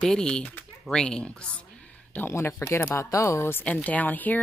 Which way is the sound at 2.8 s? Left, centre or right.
Left.